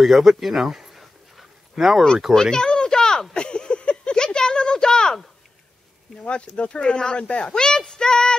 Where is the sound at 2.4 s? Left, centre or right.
Centre.